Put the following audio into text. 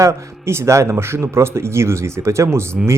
І сідаю на машину, просто їду звідси. При цьому.